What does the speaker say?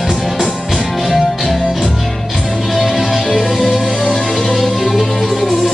(no speech)